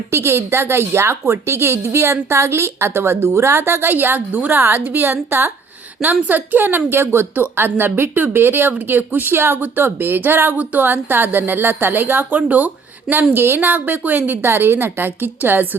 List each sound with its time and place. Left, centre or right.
0.1 s a woman's voice: right
13.3 s speech: right
13.7 s speech: right